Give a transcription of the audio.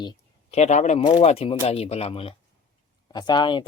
ઠેઠ આપણે મહુવાથી મગાવીએ ભલામણ. આ સા અહીંયા.